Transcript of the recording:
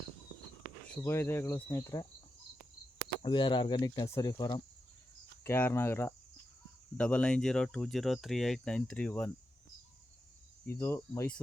ಶುಭೋದಯಗಳು ಸ್ನೇಹಿತರೆ. We are Organic Nursery Farm, KR Nagar, 9902038931. ಇದು ಮೈಸೂರು.